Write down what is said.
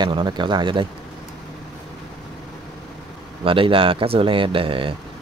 Của nó là kéo dài ra đây. Và đây là các rơ le để.